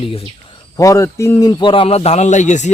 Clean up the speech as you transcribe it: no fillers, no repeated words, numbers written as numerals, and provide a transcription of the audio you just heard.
গেছে। পরে 3 দিন পর আমরা ধানের লাই গেছি।